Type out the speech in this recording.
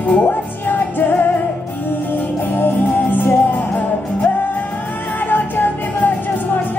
What's your dirty answer? I don't tell people that just want.